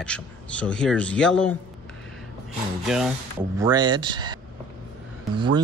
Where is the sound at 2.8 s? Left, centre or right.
Centre.